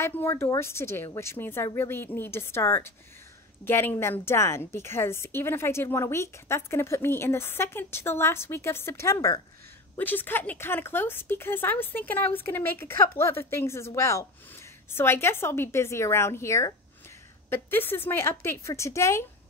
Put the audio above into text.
More doors to do, which means I really need to start getting them done, because even if I did one a week, that's going to put me in the second to the last week of September, which is cutting it kind of close because I was thinking I was going to make a couple other things as well. So I guess I'll be busy around here. But this is my update for today.